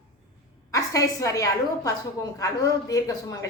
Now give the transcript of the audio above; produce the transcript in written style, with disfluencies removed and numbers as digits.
అష్టైశ్వర్యాలు, పసుపు కుంకాలు, దీర్ఘ సుమంగళి.